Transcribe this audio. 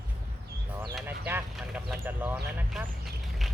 ร้อนแล้วนะจ๊ะ มันกำลังจะร้อนแล้วนะครับ